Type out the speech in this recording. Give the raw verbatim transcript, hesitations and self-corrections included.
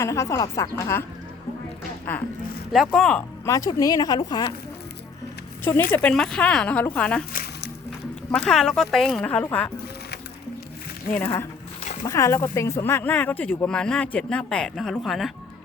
นะคะสำหรับสักนะคะ อ่าแล้วก็มาชุดนี้นะคะ ลูกค้า ชุดนี้จะเป็นมะค่านะคะ ลูกค้านะ มะค่าแล้วก็เต็งนะคะ ลูกค้า นี่นะคะ มะค่าแล้วก็เต็งส่วนมากหน้าก็จะอยู่ประมาณหน้าเจ็ดหน้าแปดนะคะ ลูกค้านะ